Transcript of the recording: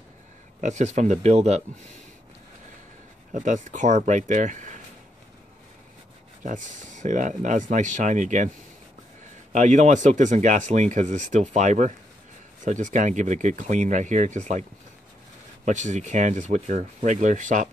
That's just from the buildup. That's the carb right there. See that? Now it's nice shiny again. You don't want to soak this in gasoline because it's still fiber. So just kind of give it a good clean right here, just like much as you can, just with your regular shop.